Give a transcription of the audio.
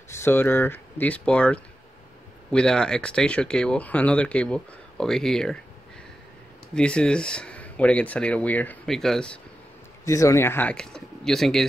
Solder this part with an extension cable, another cable over here. This is where it gets a little weird because this is only a hack, just in case.